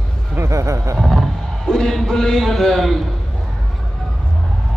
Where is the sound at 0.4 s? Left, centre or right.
Right.